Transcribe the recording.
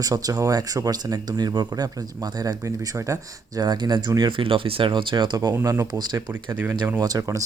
স্বচ্ছ হওয়া 100% একদম নির্ভর করে। আপনার মাথায় রাখবেন বিষয়টা, যারা কিনা junior field officer হচ্ছে অথবা অন্যান্য পোস্টে পরীক্ষা দিবেন, যেমন ওয়াচার।